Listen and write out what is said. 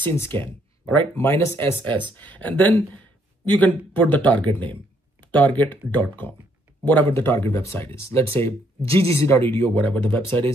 Synscan, all right, minus SS. And then you can put the target name, target.com, whatever the target website is. Let's say ggc.edu, whatever the website is.